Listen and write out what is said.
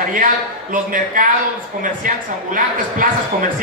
Los mercados, los comerciantes ambulantes, plazas comerciales.